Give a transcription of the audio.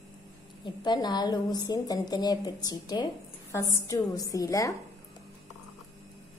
இப்போ 4 ஊசியும் தனித்தனியாக பிரிச்சுக்கிட்டு ஃபஸ்ட்டு ஊசியில்.